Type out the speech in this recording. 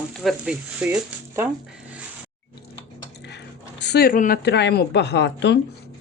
Твердий сир, так? Сиру натираємо багато.